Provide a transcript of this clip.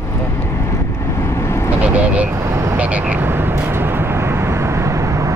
519.